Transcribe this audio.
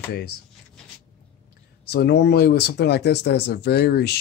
Phase. So normally with something like this that has a very